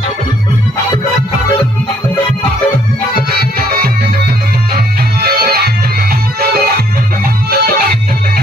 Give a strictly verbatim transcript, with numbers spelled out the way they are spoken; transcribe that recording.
(no speech)